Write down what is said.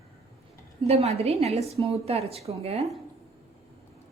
இந்த மாதிரி நல்லா ஸ்மூத்தாக அரைச்சிக்கோங்க.